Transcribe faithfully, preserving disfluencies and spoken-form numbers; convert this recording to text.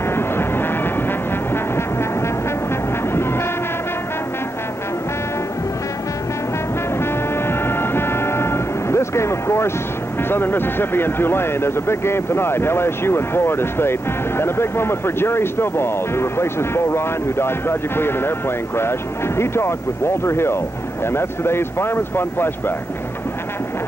This game, of course, Southern Mississippi and Tulane. There's a big game tonight, L S U and Florida State. And a big moment for Jerry Stovall, who replaces Bo Ryan, who died tragically in an airplane crash. He talked with Walter Hill, and that's today's Fireman's Fund Flashback.